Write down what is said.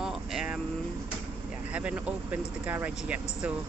Yeah, I haven't opened the garage yet, so.